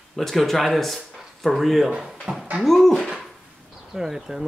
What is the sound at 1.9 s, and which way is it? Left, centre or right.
Speech, centre.